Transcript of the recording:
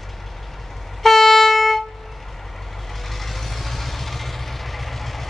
(no speech)